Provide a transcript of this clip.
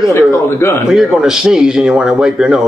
They called a gun. When you're going to sneeze and you want to wipe your nose,